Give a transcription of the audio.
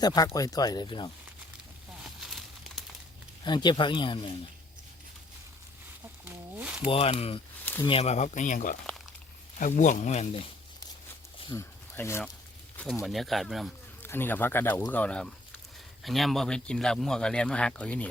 แต่ผักอ้อยต่อยเลยพี่น้อง อันเก็บผักอีหยังแม่น่ะ ผักกู บ่อันที่แม่ว่าผักอีหยังก็ ผักบ้วงแม่นเด้ ไปพี่น้องชมบรรยากาศไปนำอันนี้ก็ผักกระเดาคือเก่านะครับ อันนี้บ่เพชรกินลาบงัวก็เรียนมาหักเอาอยู่นี่